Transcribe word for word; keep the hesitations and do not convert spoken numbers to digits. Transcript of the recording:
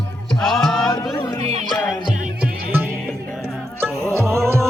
ಆಧುನಿಕ ನಿಕೇತನ. ಓ.